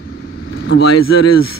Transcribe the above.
Visor is